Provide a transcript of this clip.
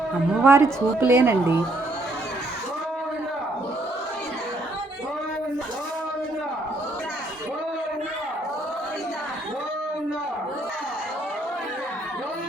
అమ్మవారి చూపులేనండి.